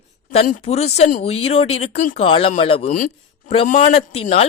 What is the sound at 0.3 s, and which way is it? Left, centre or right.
Speech, left.